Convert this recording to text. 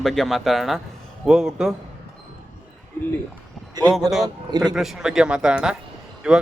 ಬಗ್ಗೆ ಮಾತಾಡೋಣ. ಹೋಗ್ಬಿಟ್ಟು ಇಲ್ಲಿ ಹೋಗ್ಬಿಟ್ಟು ಪ್ರಿಪ್ರೇಷನ್ ಬಗ್ಗೆ ಮಾತಾಡೋಣ. ಇವಾಗ.